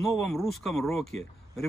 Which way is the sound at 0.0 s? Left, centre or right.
Centre.